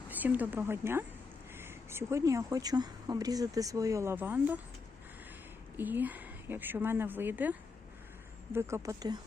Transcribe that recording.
Всім доброго дня! Сьогодні я хочу обрізати свою лаванду і, якщо в мене вийде, викопати.